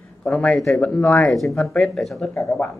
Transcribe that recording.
Còn hôm nay thầy vẫn live ở trên fanpage để cho tất cả các bạn.